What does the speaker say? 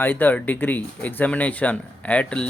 Either degree examination at.